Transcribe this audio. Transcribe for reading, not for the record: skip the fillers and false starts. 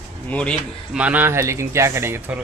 मुरही मना है लेकिन क्या करेंगे, थोड़ा।